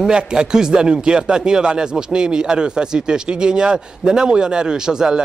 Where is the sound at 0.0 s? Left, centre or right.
Right.